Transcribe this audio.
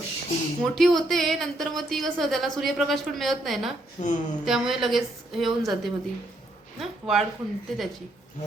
मोठी होते नंतर मग ती कसं त्याला सूर्यप्रकाश पण मिळत नाही ना, त्यामुळे लगेच हे होऊन जाते मग ती ना, वाढ खुंटते त्याची.